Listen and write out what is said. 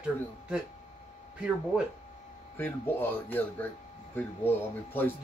That Peter Boyle. Peter Boyle, yeah, the great Peter Boyle. I mean, plays.